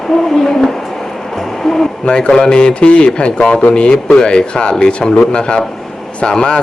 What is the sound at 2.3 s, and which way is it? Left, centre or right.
Speech, left.